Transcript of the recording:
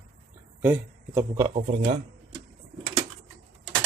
Oke, kita buka covernya.